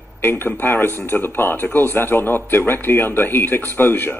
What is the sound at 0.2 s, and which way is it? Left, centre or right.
Speech, left.